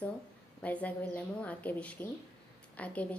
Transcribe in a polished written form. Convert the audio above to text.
So Vizag వెళ్ళాము RK బీచ్కి. RK beach.